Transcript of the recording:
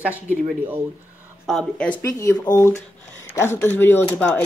It's actually getting really old. And speaking of old, that's what this video is about.